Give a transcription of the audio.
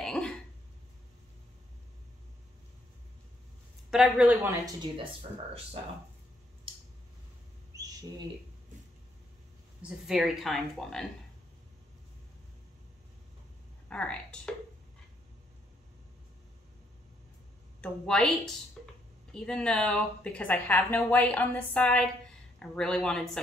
But I really wanted to do this for her, so she was a very kind woman. All right. The white, even though, because I have no white on this side, I really wanted some.